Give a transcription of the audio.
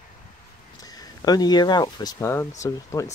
Only a year out for this plan, so